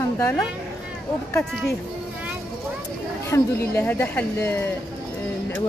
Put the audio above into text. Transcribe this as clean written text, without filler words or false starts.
صنداله وبقات بها. الحمد لله هذا حل.